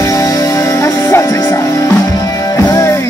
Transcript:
Asante sana. Hey.